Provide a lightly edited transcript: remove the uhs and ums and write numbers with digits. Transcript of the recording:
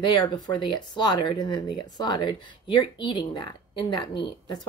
There before they get slaughtered, and then they get slaughtered. You're eating that in that meat. That's